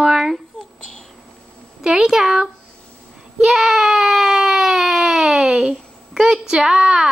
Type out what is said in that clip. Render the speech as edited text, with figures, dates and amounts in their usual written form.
More. There you go. Yay! Good job.